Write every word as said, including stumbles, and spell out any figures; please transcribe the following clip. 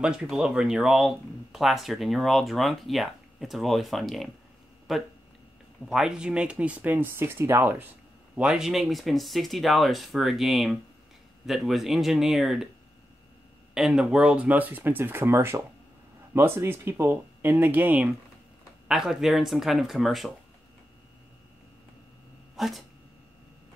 Bunch of people over and you're all plastered and you're all drunk, yeah, it's a really fun game. But why did you make me spend sixty dollars? Why did you make me spend sixty dollars for a game that was engineered in the world's most expensive commercial? Most of these people in the game act like they're in some kind of commercial. What?